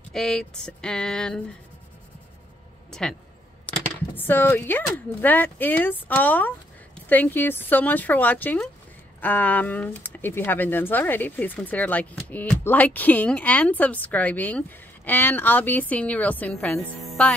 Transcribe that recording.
8, and 10. So yeah, that is all. Thank you so much for watching. If you haven't done so already, please consider liking and subscribing. And I'll be seeing you real soon, friends. Bye.